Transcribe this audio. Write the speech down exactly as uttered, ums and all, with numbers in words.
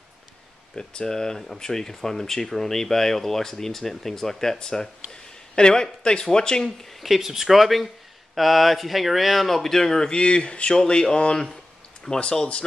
But uh, I'm sure you can find them cheaper on eBay or the likes of the internet and things like that. So anyway, thanks for watching. Keep subscribing. Uh, if you hang around, I'll be doing a review shortly on my Solid Snake.